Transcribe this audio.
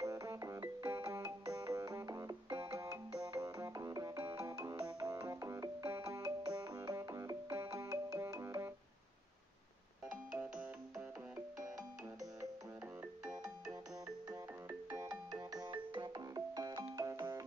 (no speech)